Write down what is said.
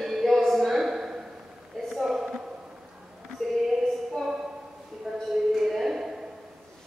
Di Osma. Adesso, se riesco, vi faccio vedere.